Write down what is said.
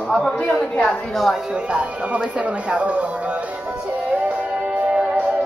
I'll probably be on the couch in all actual fact. I'll probably sleep on the couch with somewhere.